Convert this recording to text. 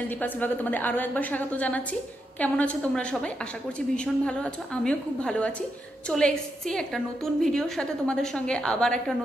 দীপা সিলভাকে তোমাদের আরও একবার স্বাগত জানাচ্ছি। কেমন আছো তোমরা সবাই? আশা করছি ভীষণ ভালো আছো। আমিও খুব ভালো আছি। চলে এসেছি একটা নতুন ভিডিওর সাথে তোমাদের সঙ্গে আবার একটা।